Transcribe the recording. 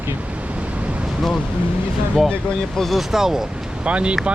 No nic nam innego nie pozostało. Pani